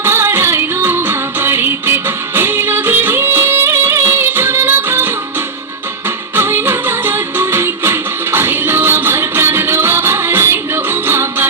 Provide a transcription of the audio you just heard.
আবার আইলো মা বাড়িতে। এলো গিরি শুনলো খবর, কইল নারদ মুনিতে, আইলো আমার প্রাণ লো আবার আইলো উমা।